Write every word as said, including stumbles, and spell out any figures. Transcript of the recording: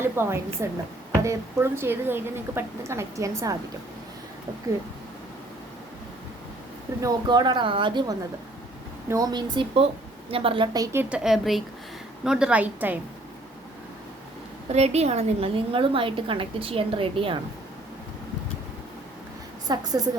Points ഉണ്ട്. അത് എപ്പോഴും ചെയ്ത് കഴിഞ്ഞാൽ നിങ്ങൾക്ക് പെട്ടെന്ന് കണക്ട് ചെയ്യാൻ സാധിക്കും. ഓക്കെ, ഒരു നോ കാർഡാണ് ആദ്യം വന്നത്. നോ മീൻസ് ഇപ്പോൾ ഞാൻ പറഞ്ഞല്ലോ, take a break, not the right time. റെഡിയാണ് നിങ്ങൾ, നിങ്ങളുമായിട്ട് കണക്ട് ചെയ്യാൻ റെഡിയാണ്. സക്സസ്.